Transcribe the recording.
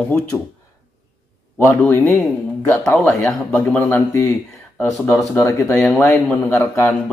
Hucu. Waduh, ini nggak tahu lah ya bagaimana nanti saudara-saudara kita yang lain mendengarkan.